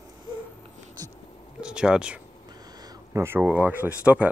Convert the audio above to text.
To charge. Not sure what we'll actually stop at.